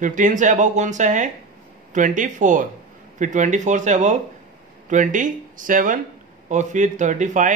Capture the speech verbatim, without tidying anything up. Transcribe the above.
Fifteen से above कौन सा है? ट्वेंटी फोर, फिर ट्वेंटी फोर से above twenty seven और फिर थर्टी फाइव।